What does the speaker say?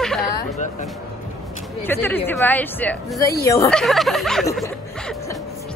Да. Что ты раздеваешься? Заела.